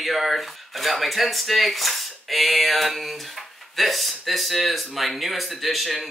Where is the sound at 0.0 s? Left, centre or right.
Centre.